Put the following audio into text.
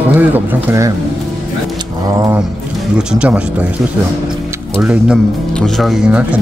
소시지도 엄청 크네. 아, 이거 진짜 맛있다. 이 소스. 원래 있는 도시락이긴 할 텐데.